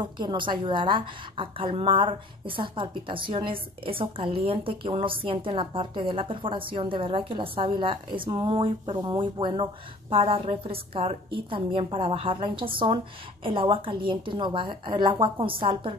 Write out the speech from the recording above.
Que nos ayudará a calmar esas palpitaciones, eso caliente que uno siente en la parte de la perforación. De verdad que la sábila es muy, pero muy bueno para refrescar y también para bajar la hinchazón. El agua caliente no va, el agua con sal,